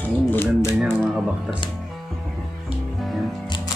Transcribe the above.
Oh, maganda niya mga kabaktas. Ayan.